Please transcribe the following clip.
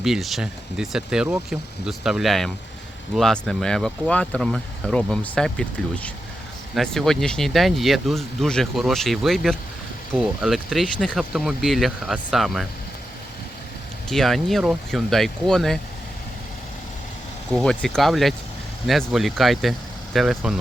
Більше 10 років, доставляємо власними евакуаторами, робимо все під ключ. На сьогоднішній день є дуже хороший вибір по електричних автомобілях, а саме Kia Niro, Hyundai Kona. Кого цікавлять, не зволікайте, телефонуйте.